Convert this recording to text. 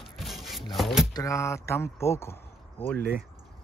La otra tampoco. Ole.